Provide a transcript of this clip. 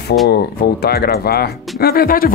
For voltar a gravar. Na verdade, eu